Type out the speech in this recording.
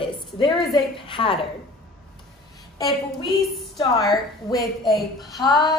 There is a pattern. If we start with a